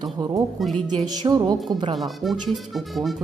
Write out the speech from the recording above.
Року Лідія щороку брала участь у конкурсі.